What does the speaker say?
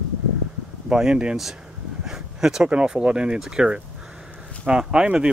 by Indians. It took an awful lot of Indians to carry it. I am of the